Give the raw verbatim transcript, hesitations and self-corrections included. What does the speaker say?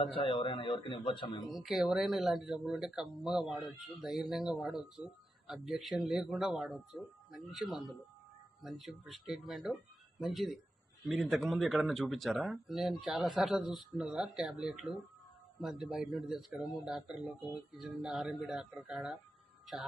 ఎవరైనా ఎవరికైనా ఇవ్వచ్చా మేము? ఇంకా ఎవరైనా ఇలాంటి జబ్బులు ఉంటే కమ్మగా వాడవచ్చు, ధైర్యంగా వాడవచ్చు, అబ్జెక్షన్ లేకుండా వాడవచ్చు. మంచి మందులు, మంచి ట్రీట్మెంట్, మంచిది. మీరు ఇంతకుముందు ఎక్కడన్నా చూపించారా? నేను చాలాసార్లు చూసుకున్నా సార్. ట్యాబ్లెట్లు మధ్య బయట నుండి తెచ్చుకోవడము, డాక్టర్లకు, ఆర్ఎంపీ డాక్టర్ కాడ.